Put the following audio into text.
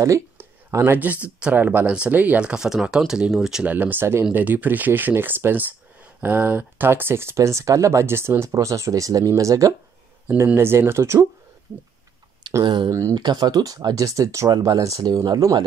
Unadjusted trial balance ላይ ያልከፈትነው account ሊኖር ይችላል። ለምሳሌ እንደ depreciation expense፣ tax expense ካለ በ adjustment process ኡ ላይ ስለሚመዘገብ እነዚህ አይነቶቹ የሚከፈቱት adjusted trial balance ላይ ይሆናሉ ማለት።